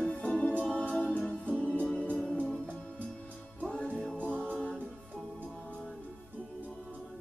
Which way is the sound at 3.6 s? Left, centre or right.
Left.